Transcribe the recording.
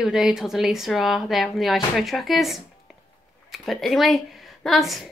You know who Todd and Lisa are there on the iShow Truckers. But anyway, that's